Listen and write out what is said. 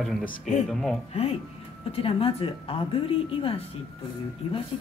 るんですけれども、はい、こちらまず炙りイワシというイワシ。